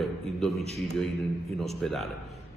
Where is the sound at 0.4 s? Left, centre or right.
Centre.